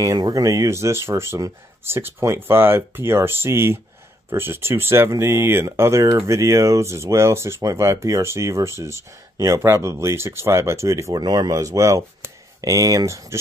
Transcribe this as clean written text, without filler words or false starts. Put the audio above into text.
And we're going to use this for some 6.5 PRC versus 270 and other videos as well. 6.5 PRC versus, you know, probably 6.5 by 284 Norma as well. And just